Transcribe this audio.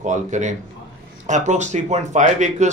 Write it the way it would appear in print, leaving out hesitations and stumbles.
Call करें। Approx 3.5 acres.